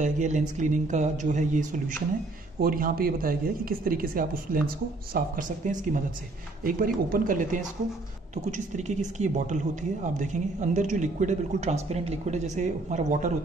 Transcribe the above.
गया lens cleaning का जो है ये सोल्यूशन है और यहाँ पे ये बताया गया है कि किस तरीके से आप उस लेंस को साफ़ कर सकते हैं इसकी मदद से। एक बार ओपन कर लेते हैं इसको, तो कुछ इस तरीके की इसकी ये बॉटल होती है। आप देखेंगे अंदर जो लिक्विड है बिल्कुल ट्रांसपेरेंट लिक्विड है, जैसे हमारा वाटर होता।